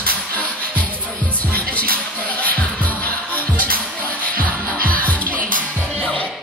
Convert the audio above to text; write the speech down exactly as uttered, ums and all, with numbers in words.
Hey friends, would you like that? Have a car? Would you like that? No, no, you wouldn't like that, no.